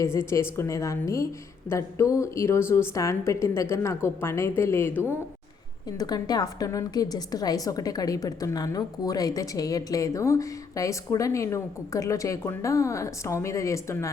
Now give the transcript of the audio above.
చేసుకునేదాన్ని. దట్ ఈరోజు స్టాండ్ పెట్టిన దగ్గర నాకు పని అయితే లేదు, ఎందుకంటే ఆఫ్టర్నూన్కి జస్ట్ రైస్ ఒకటే కడిగి పెడుతున్నాను, కూర అయితే చేయట్లేదు. రైస్ కూడా నేను కుక్కర్లో చేయకుండా స్టవ్ మీద చేస్తున్నాను.